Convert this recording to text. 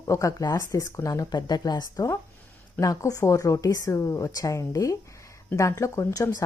ఒక గ్లాస్ తీసుకున్నాను, పెద్ద గ్లాస్తో. నాకు 4 రోటీస్ వచ్చాయండి. దాంట్లో కొంచెం.